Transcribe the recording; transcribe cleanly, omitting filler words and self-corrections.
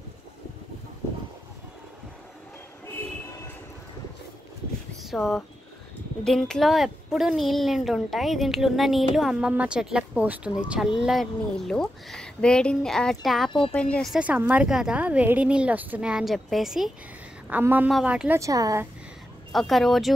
So దీంట్లో ఎప్పుడు నీళ్ళు నిండి ఉంటాయి. దీంట్లో ఉన్న నీళ్ళు అమ్మమ్మ చెట్లకు పోస్తుంది, చల్ల నీళ్ళు. వేడి ట్యాప్ ఓపెన్ చేస్తే సమ్మర్ కదా, వేడి నీళ్ళు వస్తున్నాయి అని చెప్పేసి అమ్మమ్మ వాటిలో ఒకరోజు.